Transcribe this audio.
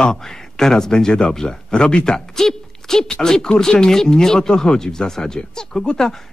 O, teraz będzie dobrze. Robi tak. Cip, cip, cip, Ale kurczę, nie, cip, cip, cip. nie o to chodzi w zasadzie. Koguta.